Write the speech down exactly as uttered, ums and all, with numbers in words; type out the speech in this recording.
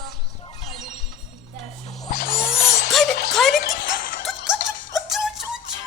Kaybettik. Bitti her şey. Kaybet, kaybettik. Tut, tut, tut, tut, tut, tut.